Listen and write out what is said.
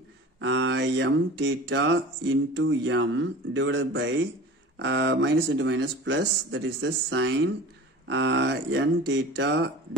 M theta into m divided by minus into minus plus, that is the sin n theta.